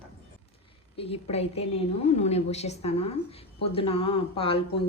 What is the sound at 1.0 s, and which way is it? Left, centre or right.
A woman's voice, centre.